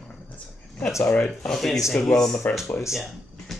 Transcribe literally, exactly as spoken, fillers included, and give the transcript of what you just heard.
That's okay. That's all right. I don't think he stood well in the first place. Yeah.